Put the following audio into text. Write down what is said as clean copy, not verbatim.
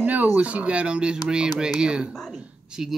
Know what she got on this red right here. She.